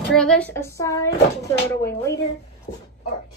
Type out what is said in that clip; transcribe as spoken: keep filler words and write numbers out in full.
Throw this aside, we'll throw it away later. All right.